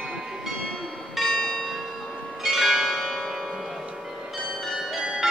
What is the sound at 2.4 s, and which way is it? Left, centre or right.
Change ringing, centre.